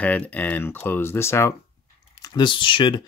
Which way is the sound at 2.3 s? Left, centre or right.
Left.